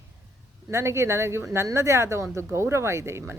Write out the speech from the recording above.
ನನಗೆ ನನ್ನದೇ ಆದ ಒಂದು ಗೌರವ ಇದೆ ಈ ಮನೆ.